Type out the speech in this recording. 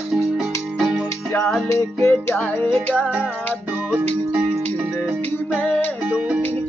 तुम क्या लेके जाएगा, दो दिन की जिंदगी में, दो दिन।